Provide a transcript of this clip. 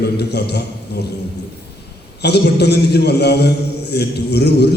എന്റെ കഥ എന്ന് പറഞ്ഞു. അത് പെട്ടെന്ന് എനിക്ക് വല്ലാതെ ഏറ്റു. ഒരു ഒരു.